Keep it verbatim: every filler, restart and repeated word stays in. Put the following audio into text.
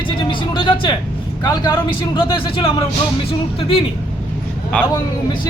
যে মেশিন উঠে যাচ্ছে। কালকে আরো মেশিন উঠাতে এসেছিল, আমরা মেশিন উঠতে দিইনি এবং মেশিন।